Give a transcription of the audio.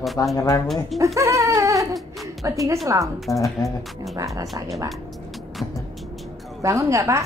Kota ngerem kuwi. Wedi ngeslong. Ya, Pak, rasake, Pak. Bangun nggak, Pak?